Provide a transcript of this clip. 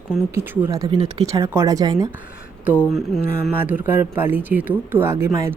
কোনো কিছু রাধা বিনোদকে ছাড়া করা যায় না। তো মা দুর্গার পালি যেহেতু, তো আগে মায়ের।